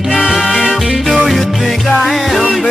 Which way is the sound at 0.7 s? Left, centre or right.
Centre.